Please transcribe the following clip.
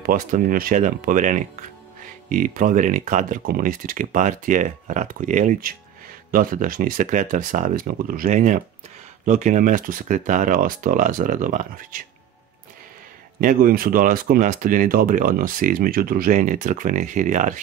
Postavljen još jedan poverenik i provereni kadar komunističke partije, Ratko Jelić, dotadašnji sekretar Saveznog udruženja, dok je na mestu sekretara ostao Lazar Radovanović. Njegovim su dolaskom nastavljeni dobri odnosi između udruženja i crkvene hijerarhije.